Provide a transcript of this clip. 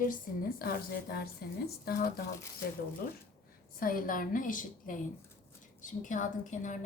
Arzu ederseniz daha daha güzel olur. Sayılarını eşitleyin. Şimdi kağıdın kenarına.